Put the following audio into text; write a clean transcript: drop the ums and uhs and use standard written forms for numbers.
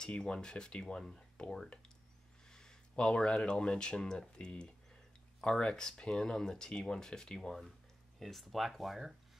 T151 board. While we're at it, I'll mention that the RX pin on the T151 is the black wire.